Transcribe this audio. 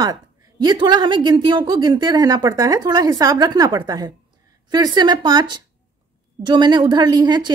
ये थोड़ा हमें गिनतियों को गिनते रहना पड़ता है, थोड़ा हिसाब रखना पड़ता है। फिर से मैं 5 जो मैंने उधर ली हैं।